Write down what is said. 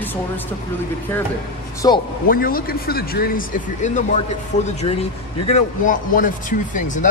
Owners took really good care of it. So when you're looking for the Journeys, if you're in the market for the Journey, you're gonna want one of two things, and